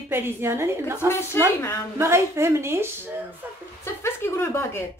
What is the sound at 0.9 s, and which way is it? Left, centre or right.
Speech, left.